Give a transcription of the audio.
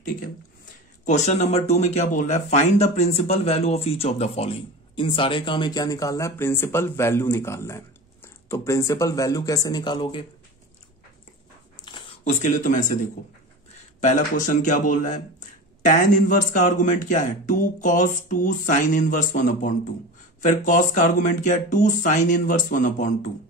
ठीक है, question number 2 में क्या बोल रहा है, find the principal value of each of the following. इन सारे का हमें क्या निकालना है, प्रिंसिपल वैल्यू निकालना है। तो प्रिंसिपल वैल्यू कैसे निकालोगे, उसके लिए तुम ऐसे देखो, पहला क्वेश्चन क्या बोल रहा है, tan inverse का आर्गुमेंट क्या है, 2 cos 2 sin inverse 1/2। फिर cos का आर्गुमेंट क्या है, 2 sin inverse 1/2।